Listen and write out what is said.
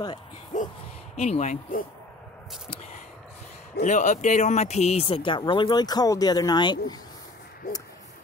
But anyway, a little update on my peas. It got really, really cold the other night.